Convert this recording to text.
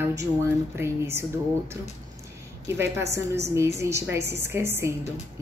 De um ano para início do outro, e vai passando os meses, a gente vai se esquecendo.